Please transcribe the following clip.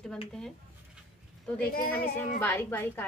बनते हैं। तो देखिए हम इसे बारीक बारीक काट।